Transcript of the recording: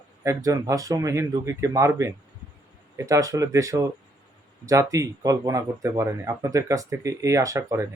একজন ভারসাম্যহীন রোগীকে মারবেন, এটা আসলে দেশ ও জাতি কল্পনা করতে পারেনি, আপনাদের কাছ থেকে এই আশা করেনি।